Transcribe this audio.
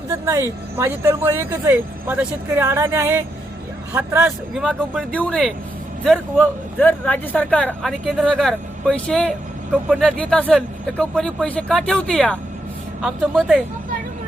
समजत नाही. माझी तळमळ एकच आहे, माझा शेतकरी अडाणी आहे. हा त्रास विमा कंपनी देऊ नये. जर राज्य सरकार आणि केंद्र सरकार पैसे कंपनीला देत असेल तर कंपनी पैसे का ठेवते? या आमचं मत आहे.